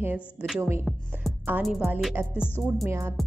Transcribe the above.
हैं इस वीडियो में। आने वाले एपिसोड में आप।